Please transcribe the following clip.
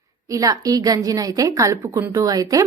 ఇలా ఈ గంజిని అయితే కలుపుకుంటూ అయితే